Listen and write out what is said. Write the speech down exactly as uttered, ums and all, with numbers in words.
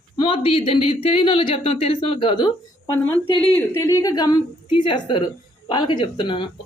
మూత తీయద్దండి. తెలియని వాళ్ళు చెప్తున్నాను, తెలిసిన వాళ్ళు కాదు. కొంతమంది తెలియదు, తెలియక గమ్ తీసేస్తారు, వాళ్ళకే చెప్తున్నాను.